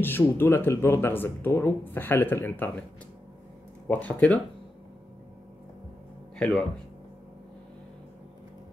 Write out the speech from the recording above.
ودولت ال borders بتوعه في حاله الإنترنت. واضحة كده؟ حلو قوي.